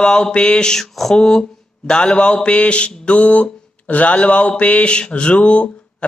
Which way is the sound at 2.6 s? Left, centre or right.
Left.